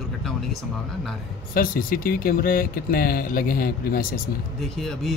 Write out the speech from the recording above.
दुर्घटना होने की संभावना ना रहे। सर, सीसीटीवी कैमरे कितने लगे हैं प्रीमाइसेस में? देखिए, अभी